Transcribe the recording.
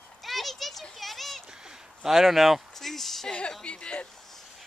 Daddy, did you get it? I don't know. Please I hope you did.